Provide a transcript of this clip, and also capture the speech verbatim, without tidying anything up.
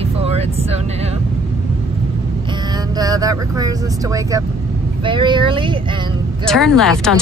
Four, it's so new. And uh, that requires us to wake up very early and go Turn left onto.